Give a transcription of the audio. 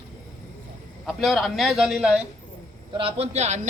आपल्यावर अन्याय झालेला आहे, तर आपण त्या अन्याय.